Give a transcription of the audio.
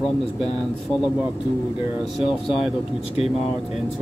From this band, follow-up to their self-titled, which came out in